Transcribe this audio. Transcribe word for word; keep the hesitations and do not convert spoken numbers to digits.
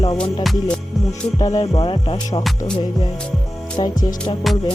লবণটা দিলে মুসুর ডালের বড়াটা শক্ত হয়ে যায়, তাই চেষ্টা করবেন।